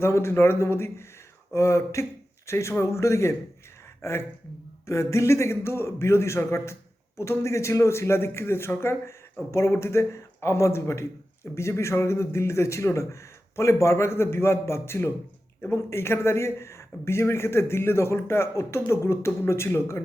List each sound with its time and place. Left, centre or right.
0.0 s a man's voice: left